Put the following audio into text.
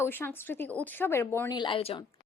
ও সাংস্কৃতিক উৎসবের বর্ণিল আয়োজন।